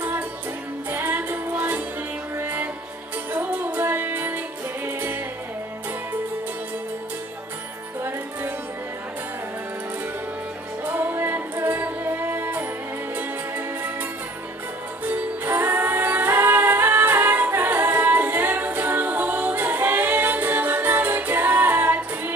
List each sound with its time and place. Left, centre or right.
0.9 s music: right
10.9 s music: right
15.0 s music: right